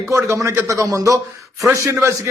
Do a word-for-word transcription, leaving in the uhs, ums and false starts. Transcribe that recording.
High court ಗಮನಕ್ಕೆ ತಗೊಂಬಂದು fresh investigation.